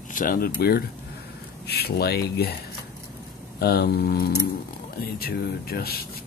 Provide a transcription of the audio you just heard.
Sounded weird. Schlage. I need to adjust.